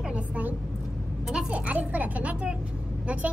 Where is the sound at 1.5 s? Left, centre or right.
Centre.